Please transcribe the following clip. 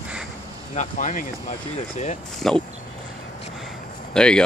Not climbing as much either, see it? Nope. There you go.